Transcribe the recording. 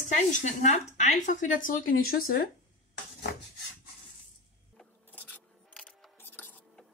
Klein geschnitten habt, einfach wieder zurück in die Schüssel.